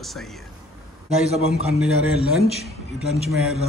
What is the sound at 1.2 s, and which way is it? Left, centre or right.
Speech, right.